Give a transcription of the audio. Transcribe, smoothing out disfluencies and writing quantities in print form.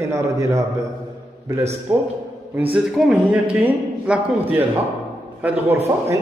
الاناره ديالها ب les spots. ونزيدكم هي كاين la cour ديالها هاد الغرفة.